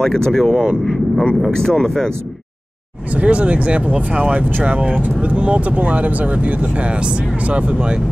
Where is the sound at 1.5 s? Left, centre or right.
Centre.